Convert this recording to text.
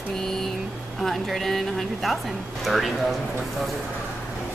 Between 100 and 100,000. 30,000, 40,000?